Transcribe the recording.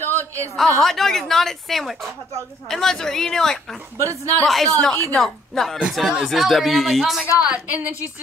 A hot dog is not a sandwich. A hot dog is not Unless you're eating it like. But it's not a sub either. No, no. 9 out of 10. Is this W Eats? Oh my god. And then she's